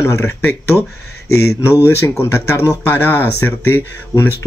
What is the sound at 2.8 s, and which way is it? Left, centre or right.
Speech, left.